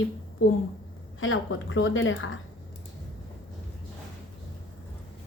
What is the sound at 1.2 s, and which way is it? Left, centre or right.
Speech, left.